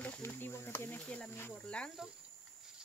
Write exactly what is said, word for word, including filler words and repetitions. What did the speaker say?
Los cultivos que tiene aquí el amigo Orlando.